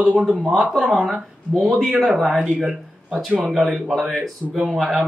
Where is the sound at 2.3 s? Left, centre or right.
Centre.